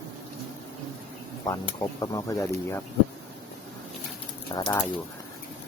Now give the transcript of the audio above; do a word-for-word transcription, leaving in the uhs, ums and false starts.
ฟันครบก็ไม่ค่อยจะดีครับ แต่ก็ได้อยู่